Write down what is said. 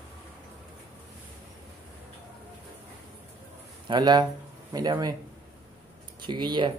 Hola, mírame, chiquilla.